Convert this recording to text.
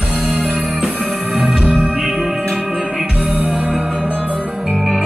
Y no pude evitar.